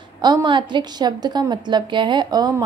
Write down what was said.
अमात्रिक शब्द का मतलब क्या है?